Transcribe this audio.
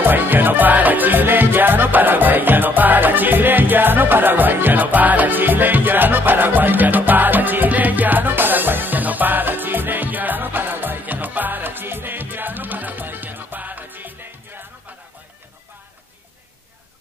Llano para Chile, llano Paraguay, llano para Chile, llano Paraguay, llano para Chile, llano Paraguay, llano para Chile, llano Paraguay, llano para Chile, llano Paraguay, llano para Chile, llano Paraguay, llano para Chile, llano Paraguay, llano para Chile.